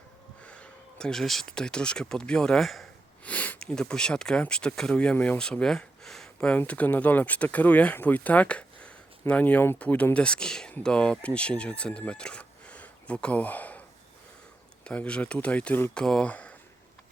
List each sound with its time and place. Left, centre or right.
0.4 s speech: centre
3.2 s a sound: left
3.6 s speech: centre
5.1 s speech: left
5.4 s speech: centre
6.6 s speech: centre
14.8 s speech: centre
16.3 s a sound: centre